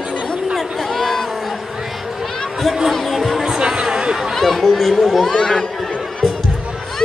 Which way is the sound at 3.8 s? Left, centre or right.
Right.